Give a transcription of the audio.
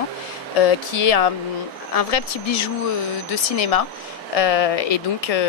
Qui est un vrai petit bijou de cinéma. Et donc